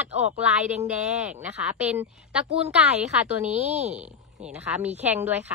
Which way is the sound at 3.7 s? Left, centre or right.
Right.